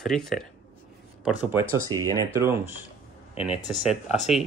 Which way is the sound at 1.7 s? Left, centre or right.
Centre.